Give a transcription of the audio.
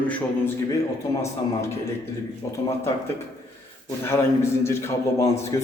Görmüş olduğunuz gibi Otomassan marka elektrikli bir otomat taktık. Burada herhangi bir zincir kablo bağlantısı.